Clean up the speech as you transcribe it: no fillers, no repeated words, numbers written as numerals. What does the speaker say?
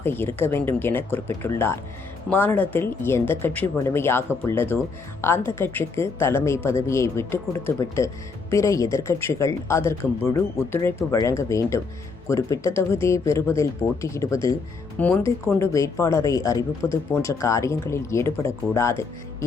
இருக்க வேண்டும் என குறிப்பிட்டுள்ளார். மாநிலத்தில் எந்த கட்சி வலிமையாக உள்ளதோ அந்த கட்சிக்கு தலைமை பதவியை விட்டுக் கொடுத்துவிட்டு பிற எதிர்க்கட்சிகள் அதற்கு முழு ஒத்துழைப்பு வழங்க வேண்டும். குறிப்பிட்ட தொகுதியை பெறுவதில் போட்டியிடுவது, முந்திக் கொண்டு வேட்பாளரை அறிவிப்பது போன்ற காரியங்களில் ஈடுபடக்கூடாது.